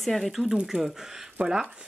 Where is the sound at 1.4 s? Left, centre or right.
Right.